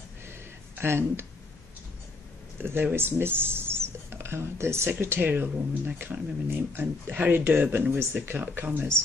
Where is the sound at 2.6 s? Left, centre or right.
Right.